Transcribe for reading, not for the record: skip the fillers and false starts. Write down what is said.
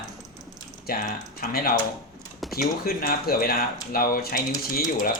จะทำให้เราพลิ้วขึ้นนะครับเผื่อเวลาเราใช้นิ้วชี้อยู่แล้ว